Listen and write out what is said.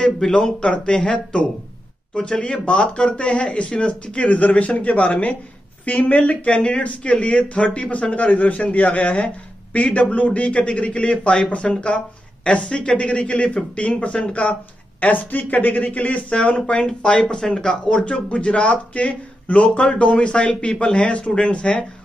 Belong करते हैं। तो चलिए बात करते हैं इस यूनिवर्सिटी के रिजर्वेशन के बारे में। फीमेल कैंडिडेट्स के लिए 30% का रिजर्वेशन दिया गया है, पीडब्ल्यूडी कैटेगरी के लिए 5% का, एससी कैटेगरी के लिए 15% का, एसटी कैटेगरी के लिए 7.5% का, और जो गुजरात के local domicile people हैं, स्टूडेंट्स हैं,